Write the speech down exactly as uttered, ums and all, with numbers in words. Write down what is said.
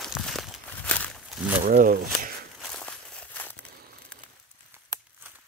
Morels.